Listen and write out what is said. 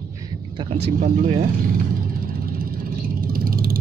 Kita akan simpan dulu ya.